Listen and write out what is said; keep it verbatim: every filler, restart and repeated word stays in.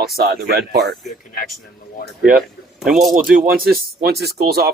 Outside, the red part. Good connection in the water. Yep. And what we'll do once this once this cools off,